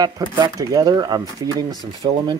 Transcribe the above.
Put back together, I'm feeding some filament.